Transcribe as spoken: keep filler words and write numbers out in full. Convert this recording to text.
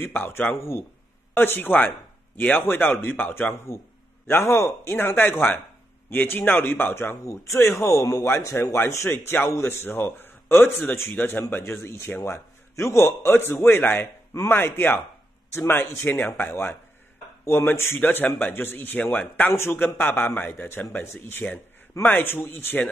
履保专户，二期款也要汇到履保专户，然后银行贷款也进到履保专户。最后我们完成完税交屋的时候，儿子的取得成本就是一千万。如果儿子未来卖掉是卖一千两百万，我们取得成本就是一千万。当初跟爸爸买的成本是一千，卖出一千。